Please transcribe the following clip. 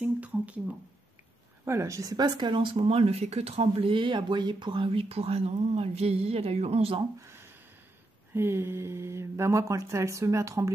Tranquillement. Voilà, je ne sais pas ce qu'elle a en ce moment, elle ne fait que trembler, aboyer pour un oui, pour un non. Elle vieillit, elle a eu 11 ans. Et ben moi, quand elle se met à trembler